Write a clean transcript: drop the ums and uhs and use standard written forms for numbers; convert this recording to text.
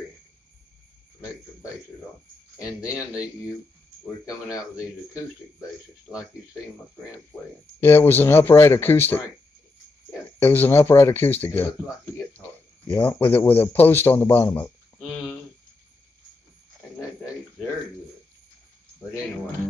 Electric basses on. And then you were coming out with these acoustic basses, like you see my friend playing. Yeah, it was an upright acoustic. Frank. Yeah. It was an upright acoustic, yeah. It looks like a guitar. Yeah, with a post on the bottom of it. Mm-hmm. And they're good. But anyway.